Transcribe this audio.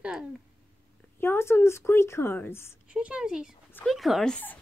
Eu sunt Squeakers. Și eu ce am zis? Squeakers.